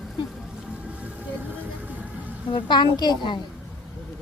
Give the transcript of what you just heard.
এবার পান কে খায়?